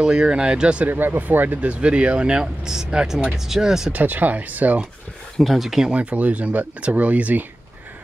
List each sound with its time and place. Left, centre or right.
0.0 s speech: centre
0.8 s speech: right; by 3.9 s centre
3.9 s speech: right
5.4 s speech: centre
5.9 s speech: right